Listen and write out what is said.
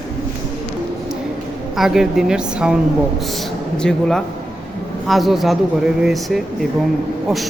আগের দিনের sound box, যেগুলা আজও জাদুঘরে রয়েছে এবং।